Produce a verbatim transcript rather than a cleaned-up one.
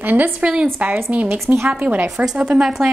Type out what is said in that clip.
And this really inspires me and makes me happy when I first open my planner.